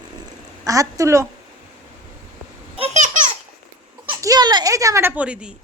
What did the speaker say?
হাত তুলো। কি হলো? এই জামাটা পরে দি।